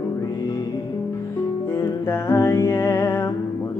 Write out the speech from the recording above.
And I am.